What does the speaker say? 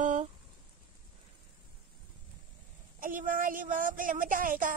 अली वाह, अली वाह, भला मजा आएगा।